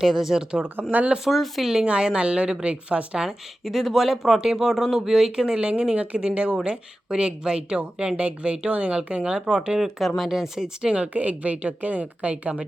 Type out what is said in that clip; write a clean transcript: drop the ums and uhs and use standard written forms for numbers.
ചെയ്ത് ചേർത്ത് കൊടുക്കാം. നല്ല ഫുൾ ഫില്ലിംഗ് ആയ നല്ലൊരു ബ്രേക്ക്ഫാസ്റ്റാണ് ഇത്. ഇതുപോലെ പ്രോട്ടീൻ പൗഡറൊന്നും ഉപയോഗിക്കുന്നില്ലെങ്കിൽ നിങ്ങൾക്ക് ഇതിന്റെ കൂടെ ഒരു എഗ് വൈറ്റോ രണ്ട് എഗ് വൈറ്റോ നിങ്ങൾക്ക് നിങ്ങളെ പ്രോട്ടീൻ റിക്വയർമെൻറ്റ് അനുസരിച്ചിട്ട് നിങ്ങൾക്ക് എഗ് വൈറ്റൊക്കെ നിങ്ങൾക്ക് കഴിക്കാൻ പറ്റും.